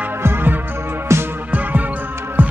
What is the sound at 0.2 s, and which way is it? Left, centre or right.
Music, right.